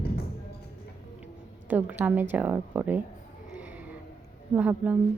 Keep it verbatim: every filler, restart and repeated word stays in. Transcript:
তো গ্রামে যাওয়ার পরে ভাবলাম।